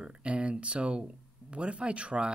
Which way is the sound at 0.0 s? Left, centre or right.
Right.